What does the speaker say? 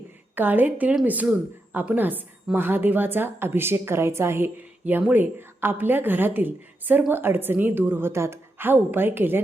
काळे तीळ मिसळून आपणास महादेवाचा अभिषेक करायचा आहे. यामुळे आपल्या घरातील सर्व अडचणी दूर होतात. हा उपाय केल्याने.